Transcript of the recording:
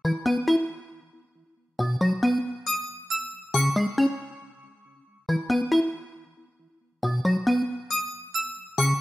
(no speech)